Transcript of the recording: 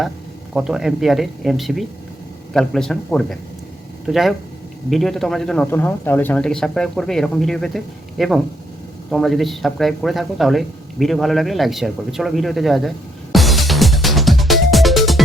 কত অ্যাম্পিয়ারের MCB calculation করবে। তো যাই হোক, ভিডিওতে তোমরা যদি নতুন হও তাহলে চ্যানেলটিকে সাবস্ক্রাইব করবে এরকম ভিডিও পেতে, এবং তোমরা যদি সাবস্ক্রাইব করে থাকো তাহলে ভিডিও ভালো লাগলে লাইক শেয়ার করবে। চলো ভিডিওতে যাওয়া যায়।